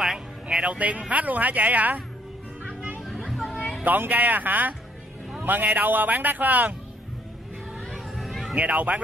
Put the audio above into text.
Bạn, ngày đầu tiên hết luôn hả chị hả? Còn cây à hả? Mà ngày đầu bán đắt phải không? Ngày đầu bán.